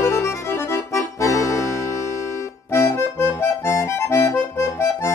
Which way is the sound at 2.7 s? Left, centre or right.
Left.